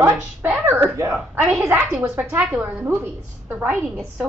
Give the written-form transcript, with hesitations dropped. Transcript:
Much better. Yeah. I mean, his acting was spectacular in the movies. The writing is so